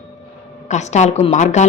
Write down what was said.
కష్టాలకు మార్గాలు.